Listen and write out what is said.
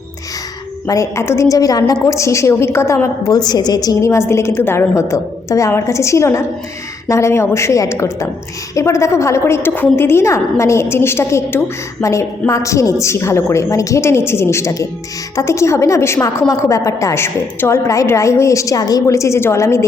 মানে এতদিন যে আমি রান্না করছি সেই অভিজ্ঞতা আমার বলছে যে চিংড়ি মাছ দিলে কিন্তু দারুণ হতো, তবে আমার কাছে ছিল না, নাহলে আমি অবশ্যই অ্যাড করতাম। এরপরে দেখো ভালো করে একটু খুন্তি দিয়ে না মানে জিনিসটাকে একটু মানে মাখিয়ে নিচ্ছি ভালো করে, মানে ঘেঁটে নিচ্ছি জিনিসটাকে। তাতে কি হবে না, বেশ মাখো মাখো ব্যাপারটা আসবে। জল প্রায় ড্রাই হয়ে এসছে, আগেই বলেছি যে জল আমি।